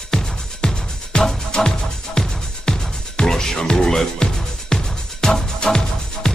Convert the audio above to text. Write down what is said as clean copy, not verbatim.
Russian roulette.